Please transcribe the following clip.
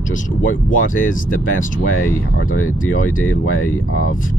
Just what is the best way or the ideal way of